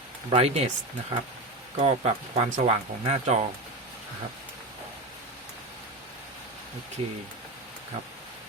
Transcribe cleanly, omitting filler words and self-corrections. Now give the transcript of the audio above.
Brightness นะครับ ก็ปรับความสว่างของหน้าจอนะครับ โอเคครับ